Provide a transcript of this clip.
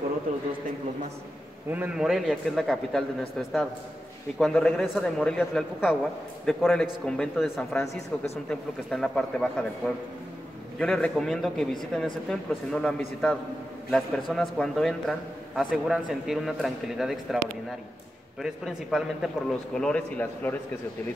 Por otros dos templos más, uno en Morelia, que es la capital de nuestro estado, y cuando regresa de Morelia a Tlalpujahua, decora el exconvento de San Francisco, que es un templo que está en la parte baja del pueblo. Yo les recomiendo que visiten ese templo si no lo han visitado. Las personas cuando entran aseguran sentir una tranquilidad extraordinaria, pero es principalmente por los colores y las flores que se utilizan.